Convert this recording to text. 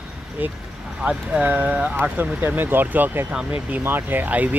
एक 800 मीटर में गौर चौक है, सामने डी मार्ट है, IVF।